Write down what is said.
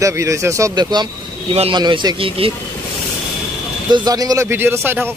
ভিৰ হৈছে, চব দেখুৱাম কিমান মানুহ হৈছে, কি কি। তো জানিবলৈ ভিডিঅ'টো চাই থাকক।